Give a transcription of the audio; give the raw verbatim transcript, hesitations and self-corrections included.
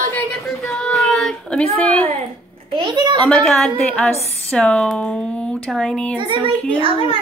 I got the dog. Let me see. Oh my god, they are so tiny and so, so cute.